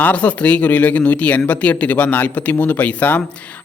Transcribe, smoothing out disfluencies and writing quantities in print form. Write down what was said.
RSS 3 ഒരു കിലോയ്ക്ക് 188 രൂപ 43 പൈസ.